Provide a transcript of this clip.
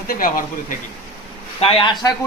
ব্যবহার করে থাকি। তাই আশা করি।